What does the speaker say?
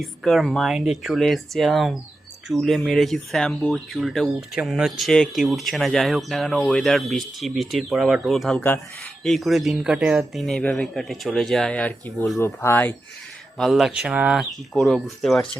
স্কার মাইন্ডে চলে এসেছি, চুলে মেরেছি শ্যাম্পু, চুলটা উঠছে মনে হচ্ছে কি উঠছে না, যাই হোক না কেন ওয়েদার বৃষ্টি, বৃষ্টির পর আবার রোদ হালকা, এই করে দিন কাটে আর দিন এইভাবে কাটে চলে যায়। আর কি বলবো ভাই, ভালো লাগছে না, কি করবো বুঝতে পারছি।